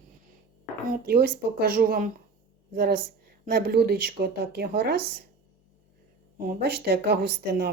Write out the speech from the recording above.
От, і ось покажу вам зараз на блюдечко так його раз. О, бачите, яка густина.